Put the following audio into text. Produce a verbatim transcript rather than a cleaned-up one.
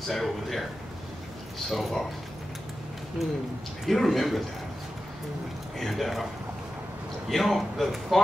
Sat over there. So uh, Mm. I do remember that. And, uh, you know, the thought.